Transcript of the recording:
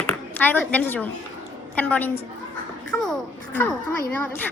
아, 이거 냄새 좋음. 탬버린즈. 카모, 카모 정말 유명하죠.